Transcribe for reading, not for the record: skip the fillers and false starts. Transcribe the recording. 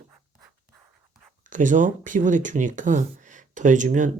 그래서 P분의 Q니까 더해주면.